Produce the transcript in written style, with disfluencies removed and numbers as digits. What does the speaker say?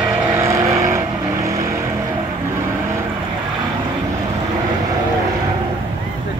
(no speech)